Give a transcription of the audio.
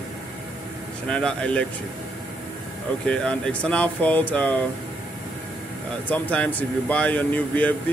Schneider Electric. Okay, and external fault, sometimes if you buy your new VFD,